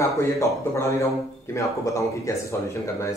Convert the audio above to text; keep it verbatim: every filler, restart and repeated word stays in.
आपको ये टॉपिक तो पढ़ा नहीं रहा हूँ कि मैं आपको बताऊं कि कैसे सॉल्यूशन करना है।